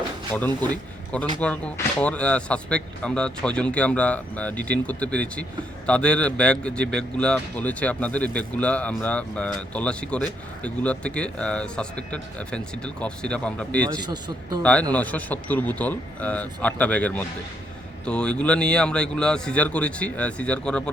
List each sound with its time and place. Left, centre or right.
0.7 s speech: centre
13.9 s a man's voice: centre
14.6 s speech: centre